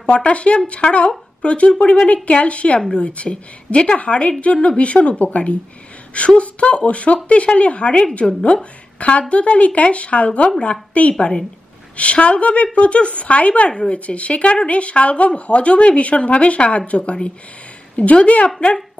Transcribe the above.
Potassium ছাড়াও প্রচুর পরিমাণে ক্যালসিয়াম রয়েছে, যেটা হাড়ের জন্য ভীষণ উপকারী। সুস্থ ও শক্তিশালী হাড়ের জন্য খাদ্য তালিকায় শালগম রাখতেই পারেন। শালগমে প্রচুর ফাইবার রয়েছে, সে কারণে শালগম হজমে ভীষণভাবে সাহায্য করে। যদি আপনার